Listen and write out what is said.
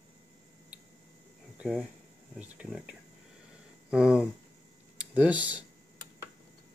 Okay, there's the connector. This